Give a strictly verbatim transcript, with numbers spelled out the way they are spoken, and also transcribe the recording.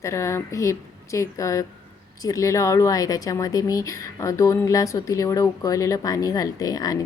तर हे जे चिरलेलं अळू आहे त्याच्यामध्ये मी दोन ग्लास होतील एवढं उकळलेलं पाणी घालते आणि.